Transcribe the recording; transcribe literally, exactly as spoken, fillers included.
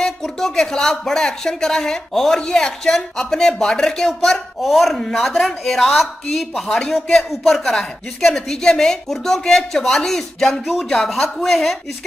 कुर्दों के खिलाफ बड़ा एक्शन करा है और ये एक्शन अपने बॉर्डर के ऊपर और नादरन इराक की पहाड़ियों के ऊपर करा है, जिसके नतीजे में कुर्दों के चवालीस जंगजू जाँ बहक हुए हैं। इसके।